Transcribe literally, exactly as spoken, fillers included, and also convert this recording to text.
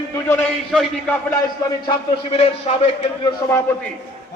দুজনেই শহীদি কাফেলা ইসলামী ছাত্র শিবিরের সাবেক কেন্দ্রীয় সভাপতি।